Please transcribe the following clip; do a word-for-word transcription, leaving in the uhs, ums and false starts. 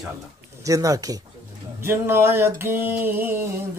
जिन्ना अखीं। जिन्ना अखीं।